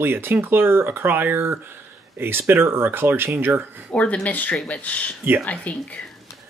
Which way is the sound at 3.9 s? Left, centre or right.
Left.